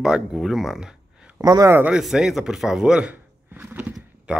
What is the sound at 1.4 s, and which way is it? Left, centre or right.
Speech, right.